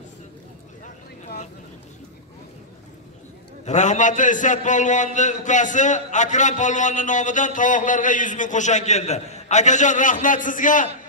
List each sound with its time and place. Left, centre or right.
3.6 s a man's voice: left